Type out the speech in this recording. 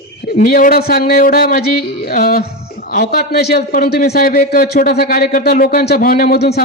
मी एवढा सांगणं एवढा माझी अवकात नसेल, परंतु मी साहेब एक छोटासा कार्यकर्ता लोकांच्या भावनेमधून.